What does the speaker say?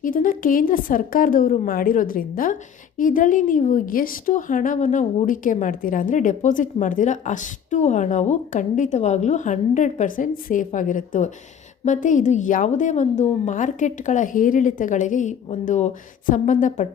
ಇದನ್ನು ಕೇಂದ್ರ ಸರ್ಕಾರದವರು ಮಾಡಿರೋದ್ರಿಂದ ಇದರಲ್ಲಿ ನೀವು ಎಷ್ಟು ಹಣವನ್ನು ಹೂಡಿಕೆ ಮಾಡ್ತೀರಾ, ಅಂದರೆ ಡೆಪಾಸಿಟ್ ಮಾಡ್ತೀರಾ, ಅಷ್ಟು ಹಣವು ಖಂಡಿತವಾಗ್ಲೂ 100% ಸೇಫ್ ಆಗಿರುತ್ತೆ. ಮತ್ತು ಇದು ಯಾವುದೇ ಒಂದು ಮಾರ್ಕೆಟ್ಗಳ ಏರಿಳಿತಗಳಿಗೆ ಒಂದು ಸಂಬಂಧಪಟ್ಟ.